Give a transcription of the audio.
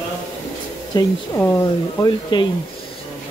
Change oil, oil change.